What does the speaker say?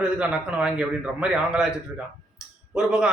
எதுக்கு நக்கணும் வாங்கி அப்படின்ற மாதிரி அவன் கலாய்ச்சிட்டு இருக்கான். ஒரு பக்கம்.